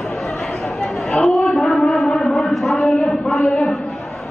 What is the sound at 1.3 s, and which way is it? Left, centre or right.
Female singing, centre.